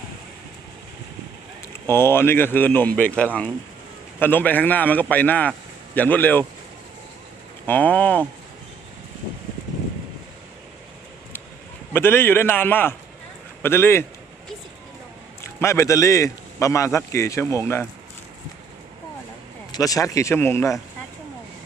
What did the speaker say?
อ๋อ นี่ก็คือหนุ่มเบรกถอยหลัง ถ้าโน้มไปข้างหน้ามันก็ไปหน้าอย่างรวดเร็ว อ๋อ แบตเตอรี่อยู่ได้นานมากแบตเตอรี่ 20 กิโล ไม่แบตเตอรี่ประมาณสักกี่ชั่วโมงได้ ก็แล้วแต่ แล้วชาร์จกี่ชั่วโมงได้ ชาร์จชั่วโมง